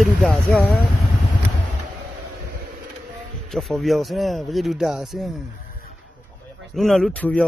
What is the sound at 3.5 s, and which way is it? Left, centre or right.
Speech, centre.